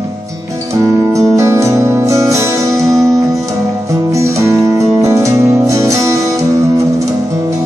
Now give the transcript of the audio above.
(no speech)